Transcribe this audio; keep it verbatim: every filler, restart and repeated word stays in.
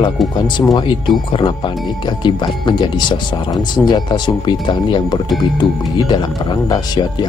Lakukan semua itu karena panik akibat menjadi sasaran senjata sumpitan yang bertubi-tubi dalam perang dahsyat yang